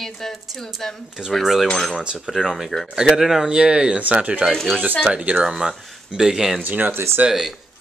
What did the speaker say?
The two of them. Because we really wanted one, so put it on me, girl. I got it on, yay! And it's not too tight. It was just tight to get her on my big hands. You know what they say.